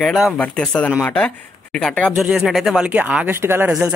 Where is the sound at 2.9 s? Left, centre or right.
Right.